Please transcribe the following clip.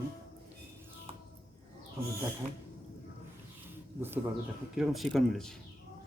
তোমাদের দেখায়, বুঝতে পারবে। দেখো কীরকম শিকড় মেলেছে।